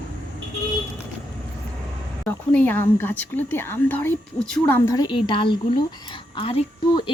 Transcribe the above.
যখন এই আম গাছগুলোতে আম ধরে, প্রচুর আম ধরে, এই ডালগুলো আর একটু।